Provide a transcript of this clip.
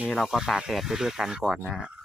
นี่เราก็ตากแดดไปด้วยกันก่อนนะฮะ